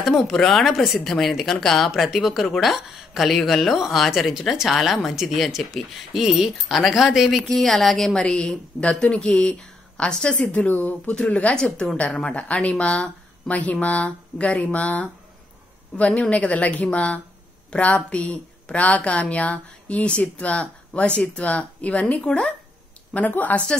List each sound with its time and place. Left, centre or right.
0.0 s speech: centre
7.4 s speech: centre
8.2 s a woman's voice: centre; by 11.0 s left
11.2 s a woman's voice: left
23.1 s a woman's voice: left